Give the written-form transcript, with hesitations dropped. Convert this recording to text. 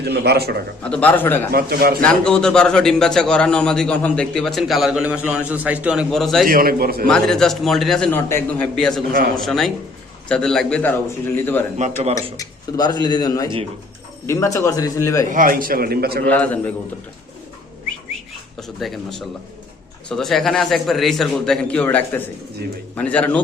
জন্য 1200 টাকা। মাত্র 1200 টাকা। মাত্র 1200। নান কবুতর 1200, ডিম বাচ্চা করা, নর্মালি কনফার্ম দেখতে পাচ্ছেন। কালার গুলো আসলে অনেক সুন্দর, সাইজটা অনেক বড় সাইজ। জি, অনেক বড় size। মাদিরা জাস্ট মল্টিন আছে, নটটা একদম হেভি আছে, কোনো সমস্যা নাই। যাদের লাগবে তারা অবশ্যই নিতে পারেন। মাত্র 1200। শুধু 1200 দিয়ে দেবেন ভাই? জি ভাই। ডিম বাচ্চা করছে রিসেন্টলি ভাই? হ্যাঁ, ইনশাআল্লাহ ডিম বাচ্চা। লাগা দেন ভাই কবুতরটা। দর্শক দেখেন মাশাআল্লাহ। সো দর্শক, এখানে আছে একবার রেসার কবুতর, দেখেন কিভাবে ডাকতেছে। জি ভাই। মানে যারা।